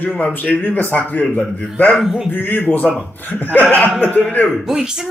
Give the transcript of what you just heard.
Varmış, evliyim ve saklıyorum zannediyorum. Ben bu büyüyü bozamam. Anlatabiliyor muyum? Bu ikisinin